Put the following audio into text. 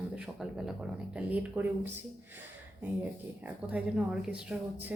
আমাদের সকালবেলা করে অনেকটা লেট করে উঠছি, এই আর কি। আর কোথায় যেন অর্কেস্ট্রা হচ্ছে।